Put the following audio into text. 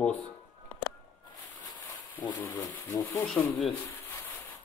Вот уже насушен здесь.